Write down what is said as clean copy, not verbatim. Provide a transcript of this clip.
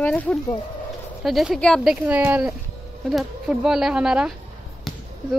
हमारा फुटबॉल। तो जैसे कि आप देख रहे हैं यार, उधर फुटबॉल है हमारा।